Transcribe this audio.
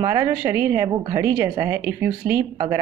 हमारा जो शरीर है वो घड़ी जैसा है। If you sleep, अगर